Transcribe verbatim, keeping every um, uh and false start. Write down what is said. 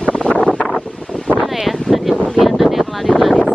Mana ya? Tadi aku lihat ada yang lari-lari.